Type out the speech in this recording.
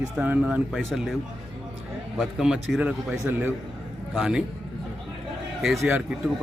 ఇస్తానన్న దానికి పైసలు లేవు, బతుకమ్మ చీరలకు పైసలు లేవు, కానీ కేసీఆర్ కిట్టుకు.